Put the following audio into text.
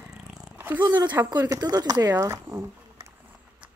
두 손으로 잡고 이렇게 뜯어주세요.